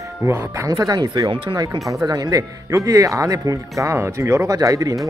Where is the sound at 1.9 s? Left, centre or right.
Right.